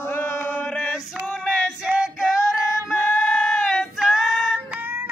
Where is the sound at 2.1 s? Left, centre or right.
Centre.